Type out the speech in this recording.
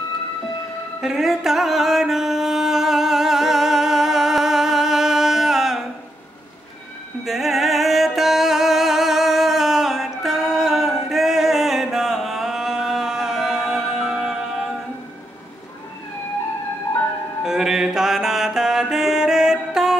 Re ta na de ta ta re na re ta na ta de re ta.